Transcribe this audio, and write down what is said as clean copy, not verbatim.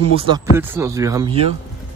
Humus nach Pilzen. Also wir haben hier